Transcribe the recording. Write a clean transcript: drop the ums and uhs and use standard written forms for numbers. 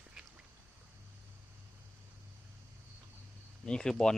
นี่คือบ่อ